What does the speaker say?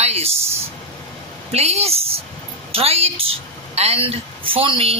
Rice. Please try it and phone me.